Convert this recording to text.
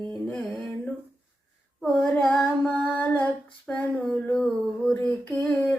నేను. ఓ రామ లక్ష్మణులు ఊరికి.